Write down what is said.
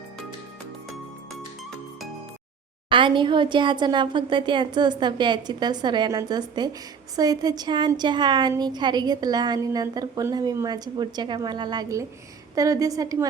आणि हो, चहाचं नाव फक्त त्यांचं असतं, प्यायची तर सर्वांनाच असते. सो इथं छान चहा आणि खारी घेतला आणि नंतर पुन्हा मी माझ्या पुढच्या कामाला लागले. तर उद्यासाठी मला.